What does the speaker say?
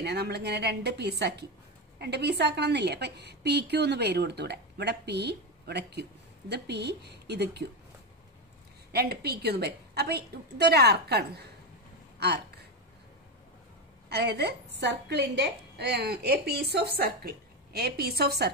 നമ്മളിങ്ങനെ രണ്ട് പീസാക്കി, രണ്ട് പീസാക്കണം എന്നില്ലേ? അപ്പൊ PQ എന്ന് പേര് കൊടുത്തൂടെ. ഇവിടെ പി, ഇവിടെ ക്യൂ, ഇത് പി, ഇത് ക്യൂ, രണ്ട് PQ എന്ന് പേര്. അപ്പൊ ഇതൊരു ആർക്കാണ്, ആർക്ക്, അതായത് സർക്കിളിന്റെ a piece of circle, a piece of circle.